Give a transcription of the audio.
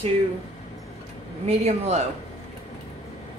To medium low.